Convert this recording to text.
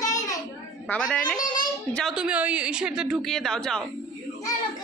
বাবা দেয় না? যাও তুমি ওই ইসেতে ঢুকিয়ে দাও, যাও।